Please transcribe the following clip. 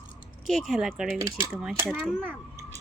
কে খেলা করে বেশি তোমার সাথে? মাম্মা।